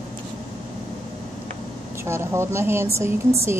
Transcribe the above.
Try to hold my hand so you can see